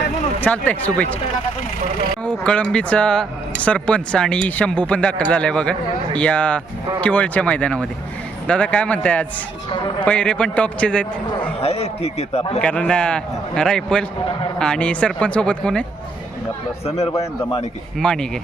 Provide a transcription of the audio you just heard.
चालतंय, शुभेच्छा. हो, कळंबीचा सरपंच आणि शंभू पण दाखल झालाय बघा या किवळच्या मैदानामध्ये. दादा, काय म्हणताय आज? पैरे पण टॉपचेच आहेत. आहे, ठीक आहे आपलं. कारण रायफल आणि सरपंच सोबत कोण आहे? आपलं समीर बाईंचा माणिके. माणिक.